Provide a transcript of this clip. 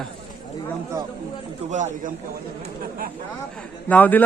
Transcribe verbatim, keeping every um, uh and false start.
नाव दिलं.